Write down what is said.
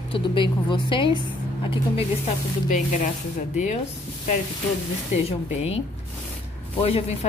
Tudo bem com vocês? Aqui comigo está tudo bem, graças a Deus. Espero que todos estejam bem. Hoje eu vim